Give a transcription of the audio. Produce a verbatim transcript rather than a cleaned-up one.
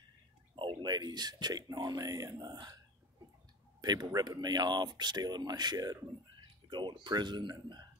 Old ladies cheating on me, and uh, people ripping me off, stealing my shit, and going to prison, and.